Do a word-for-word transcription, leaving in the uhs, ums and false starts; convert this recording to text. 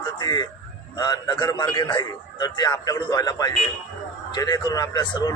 तर ती अ, नगरमार्गे नाही तर ती आपल्याकडून व्हायला पाहिजे, जेणेकरून आपल्या सर्व.